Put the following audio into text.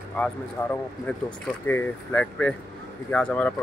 आज मैं जा रहा हूँ अपने दोस्तों के फ्लैट पे, क्योंकि आज हमारा।